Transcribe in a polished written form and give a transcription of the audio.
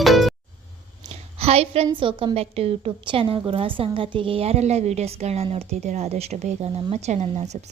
Hi friends, welcome back to YouTube channel ಗೃಹ ಸಂಗತಿಗೆ. ಯಾರೆಲ್ಲ ವೀಡಿಯೋಸ್ಗಳನ್ನ ನೋಡ್ತಿದ್ದೀರೋ, ಆದಷ್ಟು ಬೇಗ ನಮ್ಮ ಚಾನಲ್ನ.